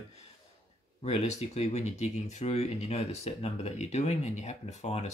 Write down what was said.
Realistically, when you're digging through and you know the set number that you're doing and you happen to find a